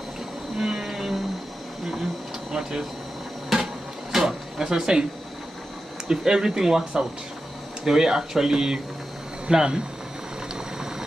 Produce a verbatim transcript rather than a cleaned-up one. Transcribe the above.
Mm, mm-mm, not yet. So, as I was saying, if everything works out the way I actually plan.